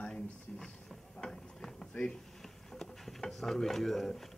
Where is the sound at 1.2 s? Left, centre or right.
Centre.